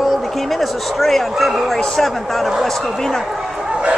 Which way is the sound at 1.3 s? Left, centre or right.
Centre.